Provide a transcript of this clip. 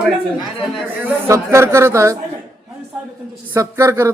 सत्कार करत आहेत, सत्कार करत.